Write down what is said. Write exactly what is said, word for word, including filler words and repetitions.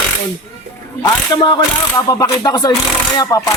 Ah, ito mga kulaok, ah, papakita ko sa inyo mamaya, papa.